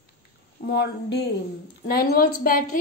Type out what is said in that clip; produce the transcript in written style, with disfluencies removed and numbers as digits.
9 volts battery.